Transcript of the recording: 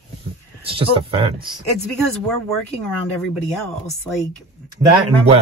It's just a fence. It's because we're working around everybody else. Like that and